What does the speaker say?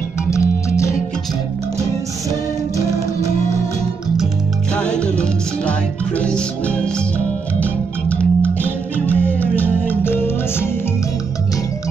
To take a trip to Santa Land. Kinda looks like Christmas. Everywhere I go, I see.